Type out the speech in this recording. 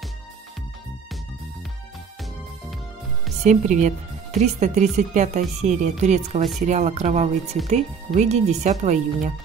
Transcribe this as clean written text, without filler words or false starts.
Всем привет! 335 серия турецкого сериала «Кровавые цветы» выйдет 10 июня.